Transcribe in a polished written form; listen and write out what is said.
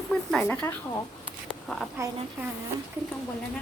มืดหน่อยนะคะ ขออภัยนะคะ ขึ้นข้างบนแล้วนะ